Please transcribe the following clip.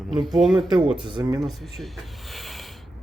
Ну, повне ТО, це заміна свічей.